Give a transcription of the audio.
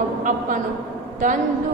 આપવાનો. તન.